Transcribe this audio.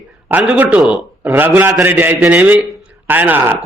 అంజుగుట్టు రఘునాథరెడ్డి అయితేనేమి, ఆయన